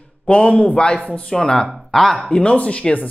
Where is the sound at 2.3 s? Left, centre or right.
Left.